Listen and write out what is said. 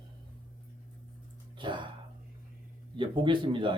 자, 이제 보겠습니다.